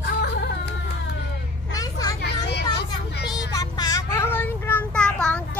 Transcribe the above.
នៅសល់ក្រុមតូចទាំងពីរតាប៉ាកូនក្រុមតបង។